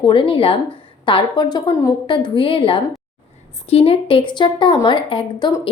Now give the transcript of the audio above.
করে নিলাম, তারপর যখন মুখটা ধুয়ে এলাম, স্কিনের টেক্সচারটা আমার একদম।